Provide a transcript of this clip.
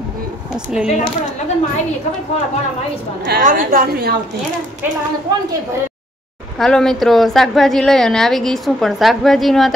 અસલી લીલા. લગ્નમાં આવી ખબર, ખોળા ભાણામાં આવી જ. હાલો મિત્રો, શાકભાજી લઈ અને આવી ગઈ છું, પણ શાકભાજીનો.